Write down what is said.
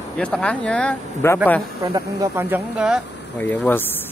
Ya setengahnya. Berapa? Pendek enggak, panjang enggak. Oh iya bos.